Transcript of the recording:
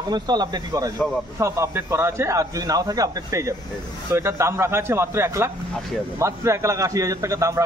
Documents তো আপডেটই করা আছে, সব আপডেট করা আছে। আর যদি নাও থাকে আপডেট পেয়ে যাবে। তো এটার দাম রাখা আছে মাত্র 1,80,000, মাত্র 1,80,000 টাকা দাম।